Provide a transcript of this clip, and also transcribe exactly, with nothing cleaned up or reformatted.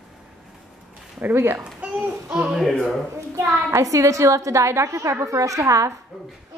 Where do we go? Tornado. I see that you left a Diet Doctor Pepper for us to have.